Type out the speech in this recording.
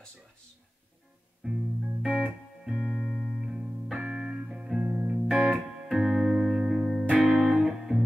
SOS.